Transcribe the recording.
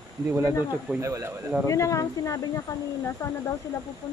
Hindi, wala daw checkpoint. Ay, wala. Wala raw Yun na nga ang checkpoint. sinabi niya kanina, sana daw sila pupunta.